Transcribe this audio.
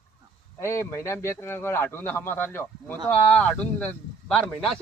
એ મહિના બે ત્રણ વાર આઢું ને હમાસા લ્યો. હું તો આ આઢું 12 મહિના.